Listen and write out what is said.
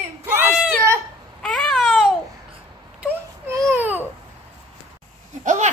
Imposter! Ow! Don't move.